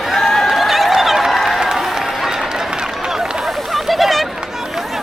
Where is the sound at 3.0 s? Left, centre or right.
Centre.